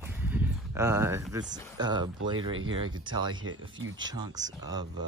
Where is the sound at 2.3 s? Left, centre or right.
Right.